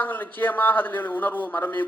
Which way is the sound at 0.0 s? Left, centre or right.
Left.